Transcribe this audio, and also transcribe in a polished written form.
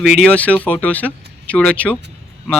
Videos, photos చూడొచ్చు.